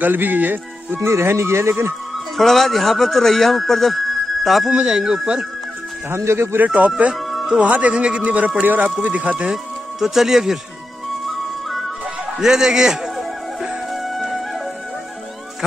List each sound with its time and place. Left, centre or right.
0.0 s speech: right
0.9 s speech: right
2.3 s speech: centre
4.8 s a man's voice: centre
6.0 s speech: right
6.6 s a man's voice: right
8.2 s a man's voice: right
9.5 s speech: centre
12.4 s a man's voice: centre
14.0 s music: centre